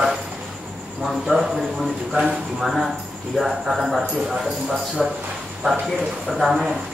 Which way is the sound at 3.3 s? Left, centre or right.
Centre.